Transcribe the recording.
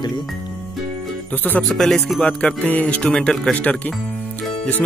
के लिए। दोस्तों सबसे पहले इसकी बात करते हैं इंस्ट्रूमेंटल क्लस्टर की, जिसमें।